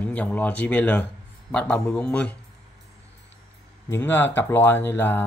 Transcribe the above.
Những dòng loa JBL bass 30 40, những cặp loa như là.